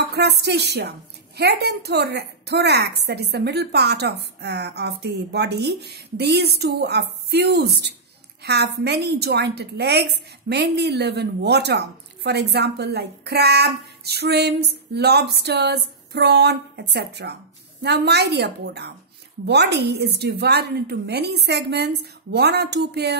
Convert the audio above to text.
Crustacea. Head and thorax, that is the middle part of the body, these two are fused, have many jointed legs, mainly live in water. For example, like crab, shrimps, lobsters, prawn, etc. Now, Myriapoda. Body is divided into many segments, one or two pairs.